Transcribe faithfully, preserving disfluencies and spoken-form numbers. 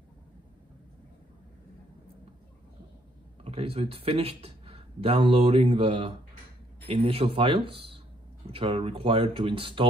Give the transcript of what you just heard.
Okay, so it's finished downloading the initial files, which are required to install.